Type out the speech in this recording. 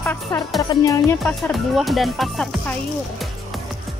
Pasar terkenalnya pasar buah dan pasar sayur.